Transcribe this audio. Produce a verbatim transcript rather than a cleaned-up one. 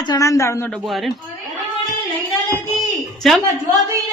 ચણાની દાળનો ડબ્બો અરે. ચમ? જો.